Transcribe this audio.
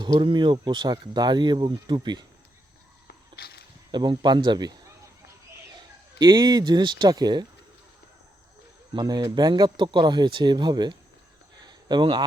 ধর্মীয় পোশাক, দাড়ি এবং টুপি এবং পাঞ্জাবি, এই জিনিসটাকে মানে ব্যঙ্গাত্মক করা হয়েছে এভাবে। এবং।